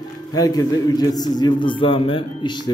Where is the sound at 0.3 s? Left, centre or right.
Centre.